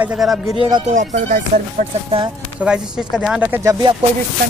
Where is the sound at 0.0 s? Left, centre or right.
Centre.